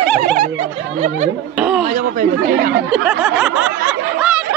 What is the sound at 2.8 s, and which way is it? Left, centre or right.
Snicker, centre.